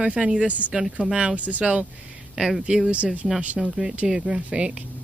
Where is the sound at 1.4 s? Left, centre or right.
Right.